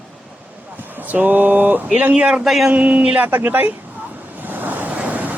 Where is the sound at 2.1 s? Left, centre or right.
Right.